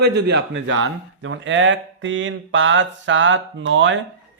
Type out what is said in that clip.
যদি আপনি যান, যেমন 1 3 5 7 9।